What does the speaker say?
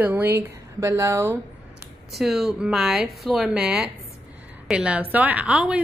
The link below to my floor mats. Okay, love. So I always